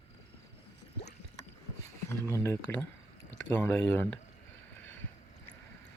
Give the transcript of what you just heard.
ఇదిగోండి ఇక్కడ బతికే ఉన్నాయి చూడండి.